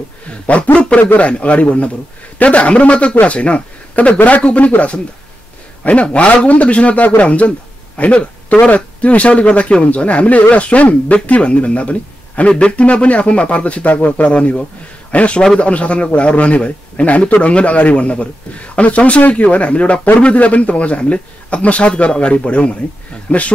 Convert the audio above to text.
भरपुर प्रयोग गरेर हामी अगाडि बढ्न पर्यो। त्यहाँ त हाम्रो मात्र कुरा छैन, त्यहाँ त ग्राहकको पनि कुरा छ नि त, होइन? उहाँहरूको पनि त विश्वसनीयताको कुरा हुन्छ नि त, होइन र? तर त्यो हिसाबले गर्दा के हुन्छ भने हामीले एउटा स्वयं व्यक्ति भन्ने भन्दा पनि हामी व्यक्तिमा पनि आफूमा पारदर्शिताको कुरा रहने भयो, होइन? स्वाभाविक अनुशासनका कुराहरू रहने भए, होइन? हामी त्यो ढङ्गले अगाडि बढ्न पर्यो। अनि सँगसँगै के हो भने हामीले एउटा प्रविधिलाई पनि तपाईँको चाहिँ हामीले आत्मसात गरेर अगाडि बढ्यौँ भने हामीले।